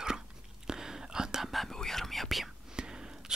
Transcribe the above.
Önden ben bir uyarımı yapayım.